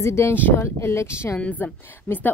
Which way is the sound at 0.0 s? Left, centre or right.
Left.